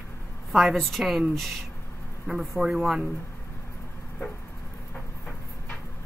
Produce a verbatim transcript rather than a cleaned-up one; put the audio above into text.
Five is change. Number forty-one.